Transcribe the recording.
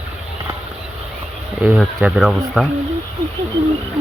এই হচ্ছে এদের অবস্থা।